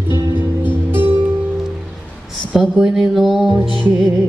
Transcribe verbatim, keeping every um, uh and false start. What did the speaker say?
Спокойной ночи.